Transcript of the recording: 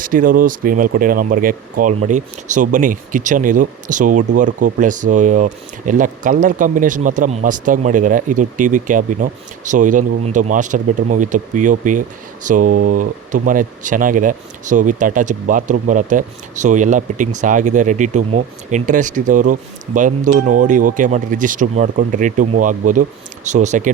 ಇರೋರು ಸ್ಕ್ರೀನ್ ಮೇಲೆ ಕೊಟ್ಟಿರೋ ನಂಬರ್ಗೆ ಕಾಲ್ ಮಾಡಿ. ಸೊ ಬನ್ನಿ, ಕಿಚನ್ ಇದು. So wood work plus ಎಲ್ಲ ಕಲರ್ ಕಾಂಬಿನೇಷನ್ ಮಾತ್ರ ಮಸ್ತಾಗಿ ಮಾಡಿದ್ದಾರೆ. ಇದು TV cabin. So ಇದೊಂದು ಒಂದು master bedroom with POP. So ತುಂಬಾ ಚೆನ್ನಾಗಿದೆ. So with attach bathroom ಬರುತ್ತೆ. ಸೊ ಎಲ್ಲ ಫಿಟ್ಟಿಂಗ್ಸ್ ಆಗಿದೆ, ready to move. Interest ಇರೋರು ಬಂದು ನೋಡಿ, ಓಕೆ ಮಾಡಿ, ರಿಜಿಸ್ಟರ್ ಮಾಡ್ಕೊಂಡು ready to move ಆಗ್ಬೋದು. So second.